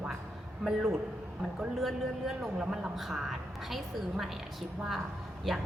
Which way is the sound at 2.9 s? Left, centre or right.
Centre.